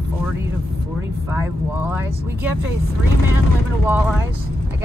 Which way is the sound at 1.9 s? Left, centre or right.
Centre.